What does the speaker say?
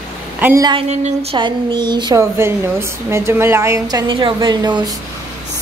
Ang laki na ng tiyan ni Shovel Nose. Medyo malaki yung tiyan ni Shovel Nose.